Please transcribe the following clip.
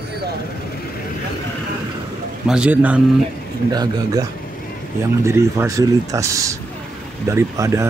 Masjid nan indah gagah yang menjadi fasilitas daripada